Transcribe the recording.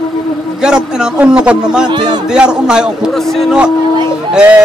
Garab inaan u noqonno maanta yaan diyaar u nahay oon kura siino.